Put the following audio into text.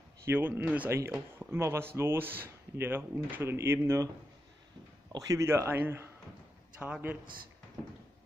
Hier unten ist eigentlich auch immer was los in der unteren Ebene. Auch hier wieder ein Target.